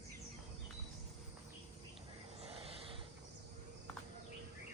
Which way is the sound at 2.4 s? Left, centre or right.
Right.